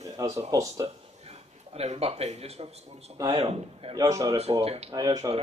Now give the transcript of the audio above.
Alltså poster. Ja, det är väl bara Pages vad jag förstår det som. Nej då. Jag kör det på. Nej, jag kör det.